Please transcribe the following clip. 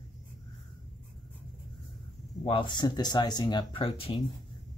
while synthesizing a protein.